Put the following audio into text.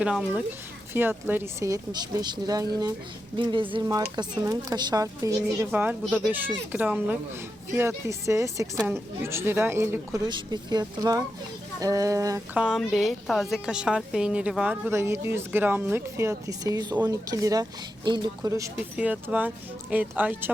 Gramlık. Fiyatları ise 75 lira. Yine Binvezir markasının kaşar peyniri var. Bu da 500 gramlık. Fiyatı ise 83 lira 50 kuruş bir fiyatı var. Kaan Bey taze kaşar peyniri var. Bu da 700 gramlık. Fiyatı ise 112 lira 50 kuruş bir fiyatı var. Evet, Ayça.